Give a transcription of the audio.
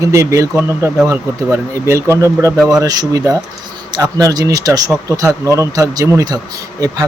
কিন্তু এই বেল কন্ডমটা ব্যবহার করতে পারেন। এই বেল কন্ডমটা ব্যবহারের সুবিধা, আপনার জিনিসটা শক্ত থাক, নরম থাক, যেমনই থাক, এই ফাঁকা।